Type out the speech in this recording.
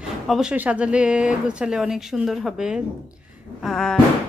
অবশ্যই সাজালে গোছালে অনেক সুন্দর হবে। আর